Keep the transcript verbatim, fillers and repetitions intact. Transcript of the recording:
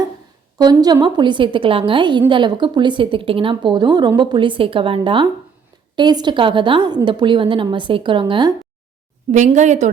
கொஞ்சமாக புளி சேர்த்துக்கலாங்க. இந்த அளவுக்கு புளி சேர்த்துக்கிட்டிங்கன்னா போதும், ரொம்ப புளி சேர்க்க வேண்டாம். டேஸ்ட்டுக்காக தான் இந்த புளி வந்து நம்ம சேர்க்குறோங்க. வெங்காயத்தோட.